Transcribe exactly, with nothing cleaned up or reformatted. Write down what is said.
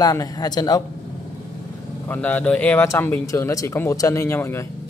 Lam này, hai chân ốc. Còn đời E ba trăm bình thường nó chỉ có một chân thôi nha mọi người.